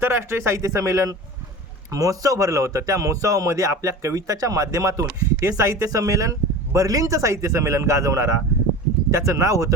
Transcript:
आंतरराष्ट्रीय साहित्य संमेलन महोत्सव भरलं होतं. त्या महोत्सवामध्ये आपल्या कविताच्या माध्यमातून हे साहित्य संमेलन, बर्लिनचं साहित्य संमेलन गाजवणारा, त्याचं नाव होतं.